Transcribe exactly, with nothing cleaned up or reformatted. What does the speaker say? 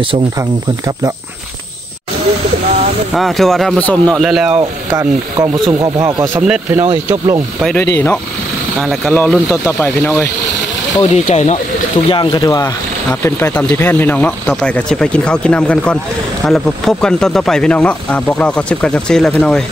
ส่งทางเพิ่นกลับแล้ว อ่าถือว่าท่านผู้ชมเนาะและแล้วการกองประชุมของพวกเราก็สำเร็จพี่น้องเอ้ยจบลงไปด้วยดีเนาะอ่าแล้วก็รอลุ้นตอนต่อไปพี่น้องเอ้ย โอ้ดีใจเนาะทุกอย่างก็ถือว่าอ่าเป็นไปตามที่แผนพี่น้องเนาะต่อไปก็สิไปกินข้าวกินน้ำกันก่อนอ่าแล้วพบกันตอนต่อไปพี่น้องเนาะอ่าบอกเราก็สิบกันจังซี่แล้วพี่น้องเอ้ย